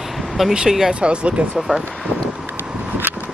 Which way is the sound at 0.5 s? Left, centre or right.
Centre.